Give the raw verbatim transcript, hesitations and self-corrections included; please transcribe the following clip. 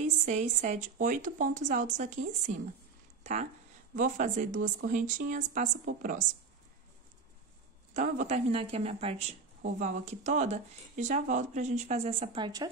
Seis, sete, oito pontos altos aqui em cima, tá? Vou fazer duas correntinhas, passo pro próximo. Então, eu vou terminar aqui a minha parte oval aqui toda e já volto pra gente fazer essa parte aqui.